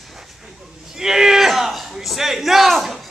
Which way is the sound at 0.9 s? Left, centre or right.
Centre.